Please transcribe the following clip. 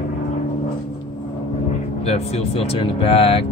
The fuel filter in the back.